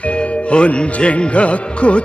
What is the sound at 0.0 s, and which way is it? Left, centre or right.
Speech, left.